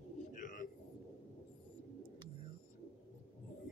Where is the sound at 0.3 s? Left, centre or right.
Left.